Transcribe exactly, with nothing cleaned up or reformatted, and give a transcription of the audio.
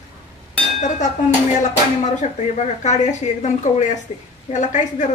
तरच आपण याला पाणी मारू शकतो. हे बघा, काडी अशी एकदम कवळी असते, याला काहीच गरज.